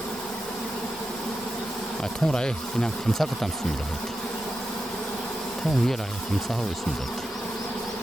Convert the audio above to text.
통을 아예 그냥 감싸고 담습니다. 이렇게 통 위에 아예 감싸하고 있습니다. 이렇게.